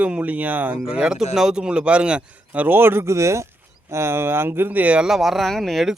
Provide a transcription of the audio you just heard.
முடியலைங்க. இந்த இடத்துட்டு நவுத்து முடியல பாருங்கள். ரோடு இருக்குது, அங்கேருந்து எல்லாம் வர்றாங்க. எடுக்க.